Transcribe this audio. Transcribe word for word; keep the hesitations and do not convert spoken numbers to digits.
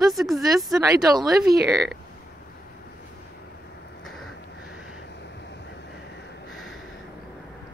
This exists and I don't live here.